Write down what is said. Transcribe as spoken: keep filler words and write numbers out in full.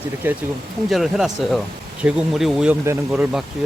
이렇게 지금 통제를 해놨어요. 계곡물이 오염되는 거를 막기 위해.